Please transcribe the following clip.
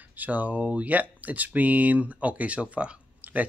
So yeah, it's been okay so far. Let's